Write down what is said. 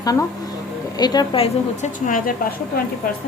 দেখানো। তো এটার প্রাইসও হচ্ছে 6500, 20%